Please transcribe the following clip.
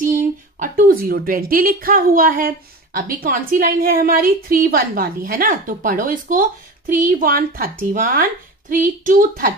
और 2 0 20 लिखा हुआ है। अभी कौन सी लाइन है हमारी? 3 1 वाली है ना, तो पढ़ो इसको। 3 1 31, 3 2।